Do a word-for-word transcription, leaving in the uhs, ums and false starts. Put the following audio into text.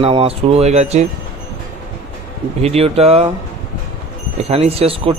নামা শুরু হয়ে গেছে। ভিডিওটা এখানেই শেষ করছি।